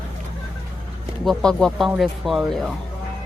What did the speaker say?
Gwapa-gwapang repolyo.